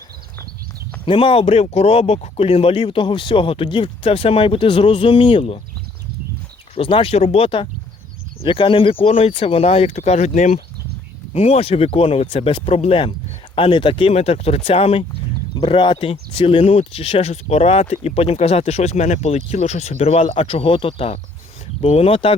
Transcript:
Нема обрив коробок, колінвалів, того всього. Тоді це все має бути зрозуміло. Що значить робота, яка ним виконується, вона, як то кажуть, ним може виконуватися без проблем, а не такими тракторцями брати цілину чи ще щось орати і потім казати, щось в мене полетіло, щось обірвало, а чого то так? Бо воно так.